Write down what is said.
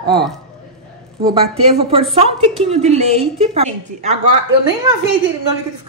Ó, vou bater, vou pôr só um tiquinho de leite. Gente, agora eu nem lavei meu liquidificador.